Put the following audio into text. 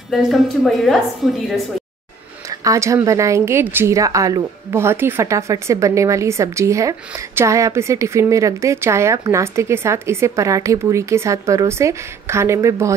Welcome to Mayura's foodie Rasoi. आज हम बनाएंगे जीरा आलू। बहुत ही फटाफट से बनने वाली सब्जी है। चाहे आप इसे टिफ़िन में रख दें, चाहे आप नाश्ते के साथ इसे पराठे पूरी के साथ परोसे, खाने में बहुत।